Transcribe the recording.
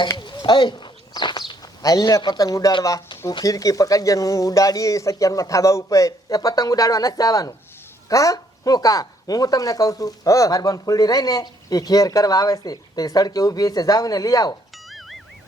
એ હાલને પતંગ ઉડાડવા, તું ફિરકી પકડજે ને હું ઉડાડી સત્યારમાં થાબા ઉપર. એ પતંગ ઉડાડવા નથી જવાનું. કા? હું કા? હું તમને કહું છું. હા. મારી બોન ફૂલડી રહી ને એ ખેર કરવા આવે છે, તો એ સડકે ઊભી છે, જાવ ને લઈ આવો.